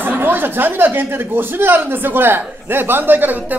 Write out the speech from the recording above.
すごいじゃん、ジャミラ限定で5種類あるんですよ、これ。ね、バンダイから売って。